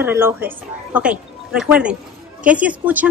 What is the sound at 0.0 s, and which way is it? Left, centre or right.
A woman's voice, centre.